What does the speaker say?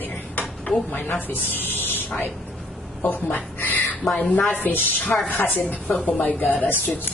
There. Oh, my knife is sharp. Oh, my knife is sharp. I said, oh my God, I should.